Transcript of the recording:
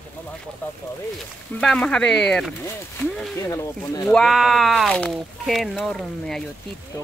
No los han cortado todavía. Vamos a ver. Aquí se lo voy a poner. ¡Wow! ¡Qué enorme ayotito!